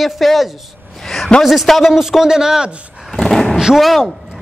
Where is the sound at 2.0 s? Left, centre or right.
Centre.